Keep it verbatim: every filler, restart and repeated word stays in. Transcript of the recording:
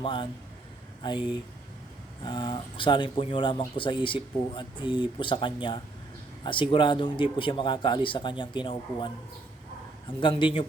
Ay uh, usalin po nyo lamang po sa isip po at i po sa kanya. At siguradong hindi po siya makakaalis sa kanyang kinaupuan. Hanggang di nyo.